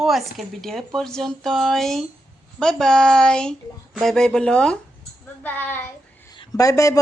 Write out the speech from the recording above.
আজকের ভিডিও পর্যন্তই। Bye bye. Bye bye বলো। Bye bye. Bye bye.